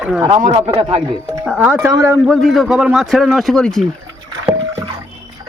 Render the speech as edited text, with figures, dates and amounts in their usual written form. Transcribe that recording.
আর আমার অপেক্ষা থাকবে। আচ্ছা, আমরা এখন বলছি তো কবার মাছ ছেড়ে নষ্ট করেছি।